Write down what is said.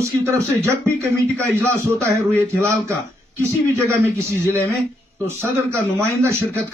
उसकी तरफ से जब भी कमेटी का इजलास होता है रुयत हिलाल का किसी भी जगह में, किसी जिले में, तो सदर का नुमाइंदा शिरकत।